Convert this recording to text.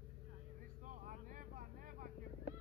Χριστό, ανέβα, ανέβα και.